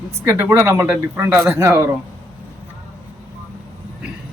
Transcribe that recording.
Skirt கூட நம்மள்ட்ட டிஃப்ரெண்ட்டாக தாங்க வரும்.